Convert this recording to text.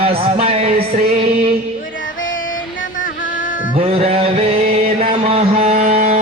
తస్మై శ్రీ గురవే నమః. గురవే నమః.